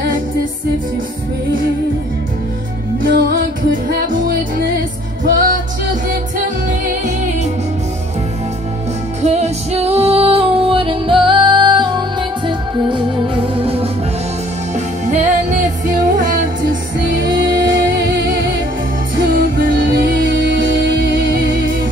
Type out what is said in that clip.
Act as if you're free. No one could have witnessed what you did to me. 'Cause you wouldn't know me today. And if you have to see to believe.